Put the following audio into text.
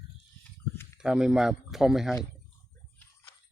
ถ้าไม่มาพ่อไม่ให้